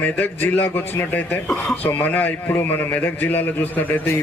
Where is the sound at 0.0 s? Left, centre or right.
Left.